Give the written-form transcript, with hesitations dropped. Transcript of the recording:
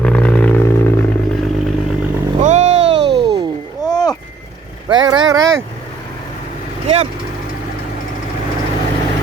โอ้ โอ้ แรงแรงแรง เยี่ยม